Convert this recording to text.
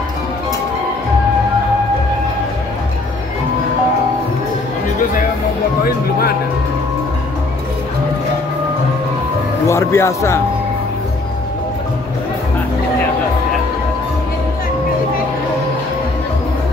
Om Yudo saya mau fotoin belum ada. Luar biasa.